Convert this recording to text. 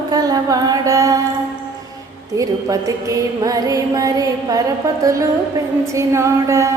కలవాడా, తిరుపతికి మరి మరి పరపతులు పెంచినోడా.